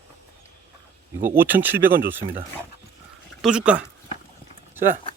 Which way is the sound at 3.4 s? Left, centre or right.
Centre.